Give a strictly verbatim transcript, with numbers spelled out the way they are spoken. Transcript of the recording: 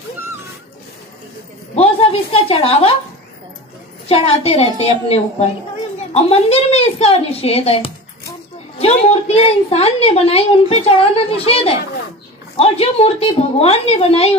वो सब इसका चढ़ावा चढ़ाते रहते हैं अपने ऊपर। और मंदिर में इसका निषेध है। जो मूर्तियां इंसान ने बनाई उन पे चढ़ाना निषेध है, और जो मूर्ति भगवान ने बनाई।